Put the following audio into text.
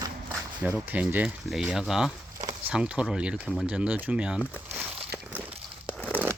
이렇게 이제 레이아가 상토를 이렇게 먼저 넣어주면.